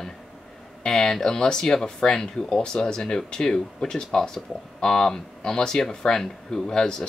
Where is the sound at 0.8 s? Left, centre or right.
Centre.